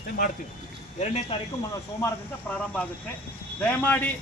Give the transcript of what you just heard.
ಮಾಡ್ತೀವಿ. 2ನೇ ತಾರೀಕು ಸೋಮವಾರದಿಂದ ಪ್ರಾರಂಭ ಆಗುತ್ತೆ. ದಯಮಾಡಿ.